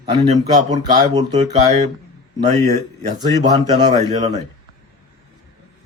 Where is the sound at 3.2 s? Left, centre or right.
Centre.